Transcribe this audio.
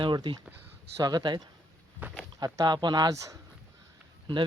वरती स्वागत आहे. आत्ता आपण आज.